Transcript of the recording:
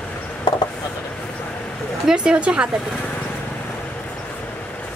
Viewers, এই হচ্ছে হাতাটি।